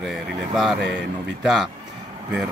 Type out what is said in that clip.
Rilevare novità, per